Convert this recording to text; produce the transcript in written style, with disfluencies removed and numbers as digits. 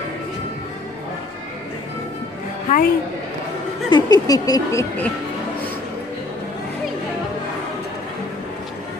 Hi.